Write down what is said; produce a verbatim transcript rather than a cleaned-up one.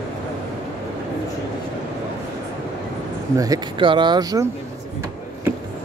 Eine Heckgarage.